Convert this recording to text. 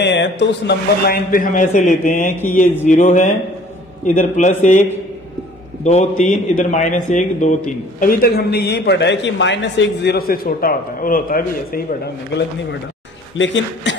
हैं तो उस नंबर लाइन पे हम ऐसे लेते हैं कि ये 0 है, इधर +1 2 3, इधर -1 2 3। अभी तक हमने यही पढ़ा है कि -1 0 से छोटा होता है, और होता भी है, सही पढ़ा हमने, गलत नहीं पढ़ा। लेकिन।